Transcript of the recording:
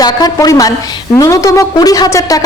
টাকার পরিমাণ ন্যূনতম 20,000 টাকা।